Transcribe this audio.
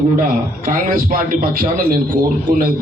కూడా కాంగ్రెస్ పార్టీ పక్షాన నేను కోరుకునే.